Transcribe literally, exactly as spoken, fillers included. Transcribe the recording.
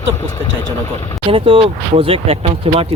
খুঁজতে চায় জনগণ। এখানে তো প্রজেক্ট একটা হচ্ছে মাটি।